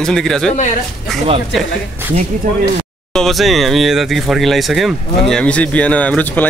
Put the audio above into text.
देखिरहेको छु है। अब चाहिँ हामी यतादेखि फर्किन लागिसक्यौँ। अनि हामी चाहिँ बिहान हाम्रो चाहिँ।